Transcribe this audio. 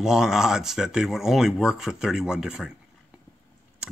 Long odds that they would only work for 31 different.